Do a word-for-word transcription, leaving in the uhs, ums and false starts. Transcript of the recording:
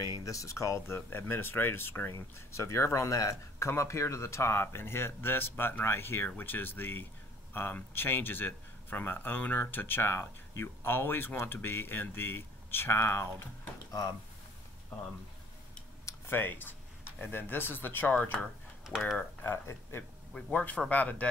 This is called the administrative screen. So if you're ever on that, come up here to the top and hit this button right here, which is the um, changes it from an owner to child. You always want to be in the child um, um, phase. And then this is the charger where uh, it, it, it works for about a day.